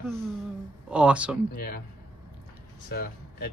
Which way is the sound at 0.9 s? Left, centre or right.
Centre.